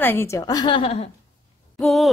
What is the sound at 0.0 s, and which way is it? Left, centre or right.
Speech, left.